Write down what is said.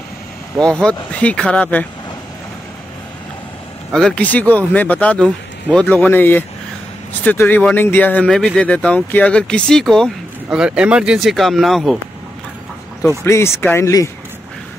बहुत ही ख़राब है। अगर किसी को मैं बता दूं, बहुत लोगों ने ये स्टैट्यूटरी वार्निंग दिया है, मैं भी दे देता हूं कि अगर किसी को अगर इमरजेंसी काम ना हो तो प्लीज़ काइंडली।